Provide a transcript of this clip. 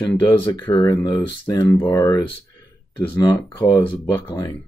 Does occur in those thin bars does not cause buckling.